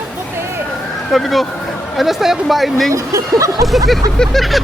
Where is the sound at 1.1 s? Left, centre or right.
Centre.